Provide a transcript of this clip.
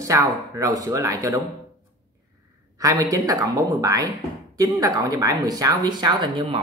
Sau rồi sửa lại cho đúng. 29 ta cộng 47, 9 ta cộng cho 7 16, viết 6 ta nhớ 1.